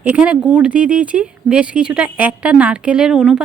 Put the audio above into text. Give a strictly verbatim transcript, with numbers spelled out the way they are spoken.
এখানে গুড় দিয়ে দিয়েছি বেশ কিছুটা, একটা নারকেলের অনুপাত।